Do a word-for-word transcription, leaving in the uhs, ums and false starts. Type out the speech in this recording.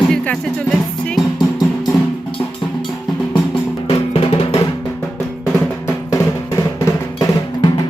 কাছে চলে এসেছি।